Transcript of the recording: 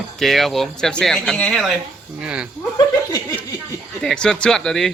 โอเคครับผมแซ่บๆ กินไงให้อร่อย แตกสวดๆเลยดิ